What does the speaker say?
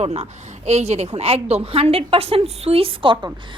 না। এই যে দেখুন, একদম 100% সুইস কটন।